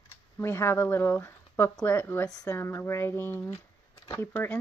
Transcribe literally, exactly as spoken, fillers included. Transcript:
We have a little booklet with some writing paper in.